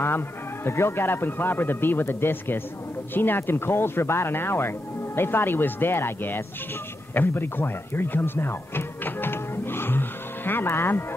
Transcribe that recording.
Mom. The girl got up and clobbered the bee with a discus. She knocked him cold for about an hour. They thought he was dead, I guess. Shh, shh. Everybody quiet. Here he comes now. Hi, Mom.